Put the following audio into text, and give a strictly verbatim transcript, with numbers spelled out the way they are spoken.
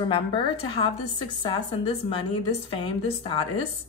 Remember, to have this success and this money, this fame, this status,